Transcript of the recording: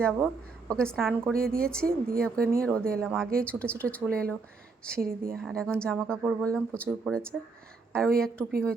যাব। ওকে স্নান করিয়ে দিয়েছি, দিয়ে ওকে নিয়ে রোদে এলাম। আগেই ছুটে ছুটে চলে এলো সিঁড়ি দিয়ে। আর এখন জামা কাপড় বললাম প্রচুর পড়েছে, আর ওই এক টুপি হয়েছে।